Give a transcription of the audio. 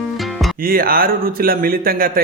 ఈ 6 రుచుల మిళితంగా.